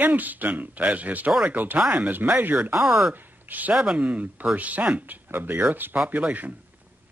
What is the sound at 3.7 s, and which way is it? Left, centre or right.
Speech, centre.